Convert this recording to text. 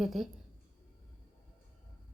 घेते.